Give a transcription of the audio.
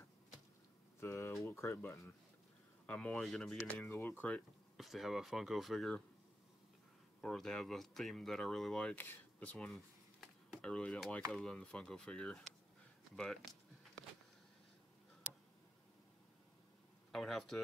The Lootcrate button. I'm only going to be getting the Loot Crate if they have a Funko figure, or if they have a theme that I really like. This one I really didn't like other than the Funko figure, but I would have to